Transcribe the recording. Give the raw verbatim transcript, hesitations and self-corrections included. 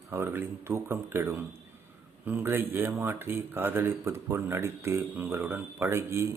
அவர்களின் தூக்கம் கெடும். உங்களை ஏமாற்றி காதலிப்பது போல் நடித்து உங்களுடன் பழகி.